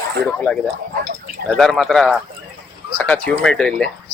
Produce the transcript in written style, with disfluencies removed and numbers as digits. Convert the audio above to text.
Beautiful ಆಗಿದೆ. Weather ಮಾತ್ರ ಸಖತ್ ಹ್ಯೂಮಿಡ್ ಇಲ್ಲಿ.